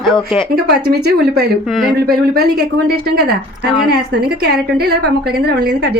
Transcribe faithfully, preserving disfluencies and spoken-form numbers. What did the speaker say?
Okay. ఇంకా పచ్చిమిర్చి, ఉల్లిపాయలు, రెండు ఉల్లిపాయలు. ఉల్లిపాయలు నీకు ఎక్కువ ఉంటే ఇష్టం కదా, అందుకని వేస్తున్నాను. ఇంకా క్యారెట్ ఉంటే ఇలా ముక్కల కింద రౌండ్ కింద కట్.